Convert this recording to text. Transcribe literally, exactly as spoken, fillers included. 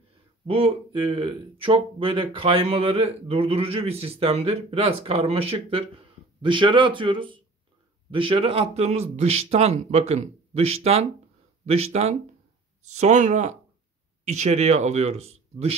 Bu e, çok böyle kaymaları durdurucu bir sistemdir. Biraz karmaşıktır. Dışarı atıyoruz. Dışarı attığımız dıştan, bakın dıştan, dıştan sonra içeriye alıyoruz. Dış.